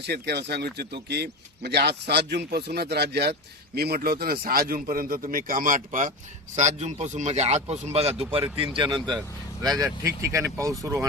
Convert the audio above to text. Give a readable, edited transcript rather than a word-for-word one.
शेतकऱ्यांना सांगू इच्छितो की म्हणजे आज 7 जूनपासूनच राज्यात, मी म्हटलं होतं ना 6 जूनपर्यंत तुम्ही कामं आटपा, 7 जूनपासून म्हणजे आजपासून बघा दुपारी 3च्या नंतर राज्यात ठिकठिकाणी पाऊस सुरू होणार.